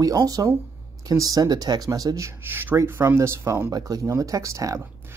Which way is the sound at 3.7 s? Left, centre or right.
Right.